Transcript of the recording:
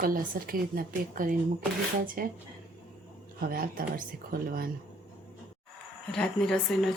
Colour સરખી રીતના pack કરીને મૂકી દીધા છે. હવે આવતા વર્ષે ખોલવાનું. રાતની રસોઈનો.